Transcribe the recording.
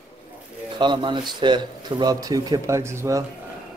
Colin managed to rob two kit bags as well.